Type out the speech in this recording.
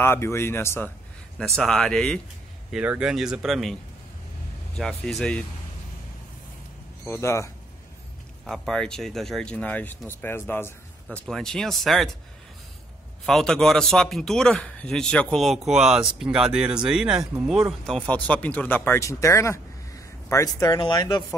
Hábil aí nessa área aí, ele organiza pra mim. Já fiz aí toda a parte aí da jardinagem nos pés das plantinhas, certo? Falta agora só a pintura. A gente já colocou as pingadeiras aí, né, no muro. Então falta só a pintura da parte interna. Parte externa lá ainda.